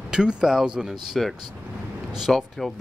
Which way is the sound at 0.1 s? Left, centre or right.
Centre.